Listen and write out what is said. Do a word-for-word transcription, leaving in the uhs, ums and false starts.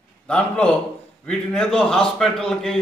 దాంట్లో వీటిని ఏదో హాస్పిటల్కి.